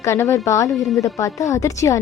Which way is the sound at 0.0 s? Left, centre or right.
Left.